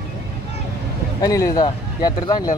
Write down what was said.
निलेशदा, यात्रेत आणलेला.